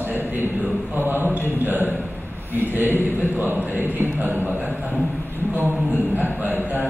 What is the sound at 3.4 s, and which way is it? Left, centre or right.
A man's voice, right.